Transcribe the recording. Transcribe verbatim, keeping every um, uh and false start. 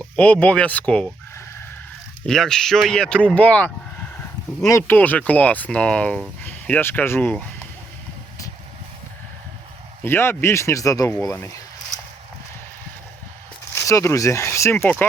Обов'язково. Якщо є труба, ну, теж класно. Я ж кажу, я більш ніж задоволений. Все, друзі, всім пока.